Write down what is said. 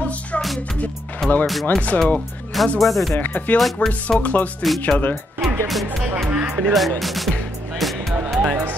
Hello everyone, so how's the weather there? I feel like we're so close to each other. Nice.